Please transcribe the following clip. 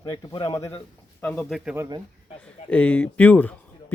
একটু পরে আমাদের তাণ্ডব দেখতে পারবেন। এই পিওর।